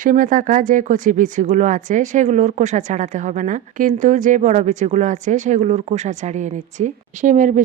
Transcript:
শিমে থাকা যে কচি বিচিগুলো আছে সেগুলোর খোসা ছাড়াতে হবে না, কিন্তু যে বড় বিচিগুলো আছে সেগুলোর খোসা ছাড়িয়ে নিচ্ছি। শিমের।